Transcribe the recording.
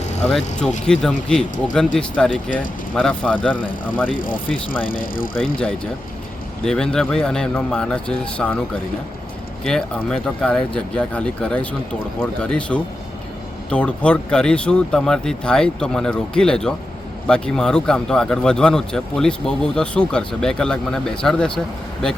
હવે ચોખ્ખી ધમકી 29 તારીખે મારા ફાધરને અમારી ઓફિસમાં એને એવું કહીને જાય છે દેવેન્દ્રભાઈ અને એમનો માણસ જે છે સાનુ કરીને, કે અમે તો કાલે જગ્યા ખાલી કરાવીશું ને તોડફોડ કરીશું, તમારથી થાય તો મને રોકી લેજો, બાકી મારું કામ તો આગળ વધવાનું જ છે. પોલીસ બહુ બહુ તો શું કરશે? 2 કલાક મને બેસાડી દેશે, 2.